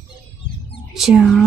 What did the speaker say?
J.